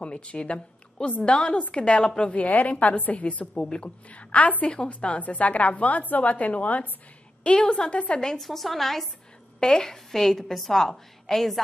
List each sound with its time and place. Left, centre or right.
0.0 s a woman's voice: left
3.5 s a woman's voice: left
4.1 s a woman's voice: left
4.6 s a woman's voice: left
5.2 s a woman's voice: left
7.4 s a woman's voice: left
7.9 s a woman's voice: left
8.4 s a woman's voice: centre